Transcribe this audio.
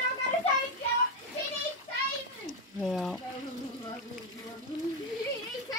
Yeah.